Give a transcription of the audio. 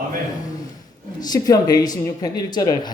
시편 126편 1절을.